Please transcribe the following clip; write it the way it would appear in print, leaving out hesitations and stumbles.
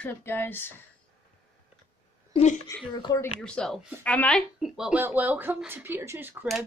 Crib, guys. You're recording yourself. Am I? Well, welcome to Peterchu's crib.